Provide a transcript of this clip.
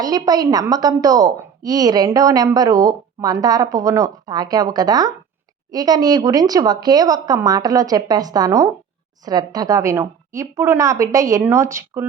తల్లిపై నమ్మకంతో ఈ రెండవ నెంబరు మందార పువ్వును తాకావు కదా. ఇక నీ గురించి ఒకే ఒక్క మాటలో చెప్పేస్తాను, శ్రద్ధగా విను. ఇప్పుడు నా బిడ్డ ఎన్నో చిక్కుల్లో.